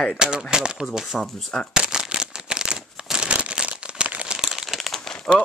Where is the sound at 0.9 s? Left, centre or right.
Centre.